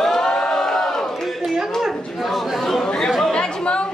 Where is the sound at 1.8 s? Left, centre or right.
Centre.